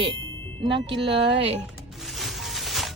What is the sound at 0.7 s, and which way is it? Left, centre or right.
Speech, centre.